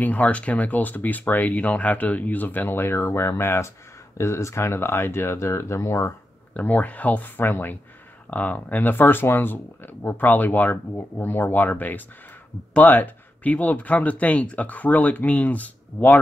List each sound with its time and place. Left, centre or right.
0.0 s speech: left
6.5 s speech: left